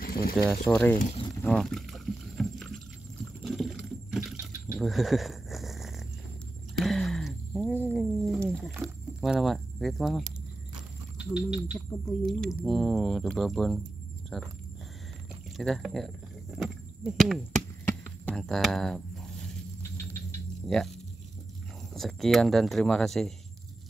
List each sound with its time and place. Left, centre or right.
0.0 s a sound: left
0.7 s speech: centre
0.9 s speech: left
1.4 s rowboat: centre
3.4 s a sound: centre
8.7 s speech: centre
15.5 s a sound: centre
20.6 s speech: centre
21.9 s speech: centre